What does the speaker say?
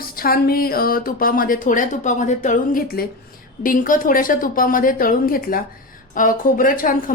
छान मी तुपामध्ये, थोड्या तुपामध्ये तळून घेतले. डिंक थोड्याशा तुपामध्ये तळून घेतला. खोबरं छान.